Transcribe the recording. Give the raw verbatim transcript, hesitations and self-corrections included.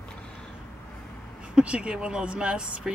We should get one of those masks for